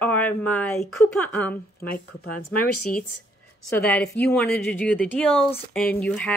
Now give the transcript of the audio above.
Are my coupons, my receipts, so that if you wanted to do the deals and you